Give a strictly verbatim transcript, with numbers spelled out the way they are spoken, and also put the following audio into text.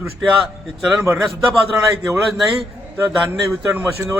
दृष्ट्या ते चलन भरण्यासुद्धा पात्र नाहीत. एवढंच नाही तर धान्य वितरण मशीनवर.